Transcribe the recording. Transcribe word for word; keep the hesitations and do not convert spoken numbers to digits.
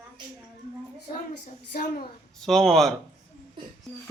సోమవారం. సోమవారం.